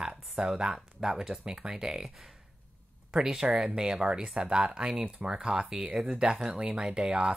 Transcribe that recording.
So that would just make my day. Pretty sure I may have already said that. I need some more coffee. It's definitely my day off.